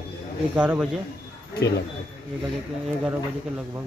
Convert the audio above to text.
11 बजे के लगभग। 11 बजे के लगभग।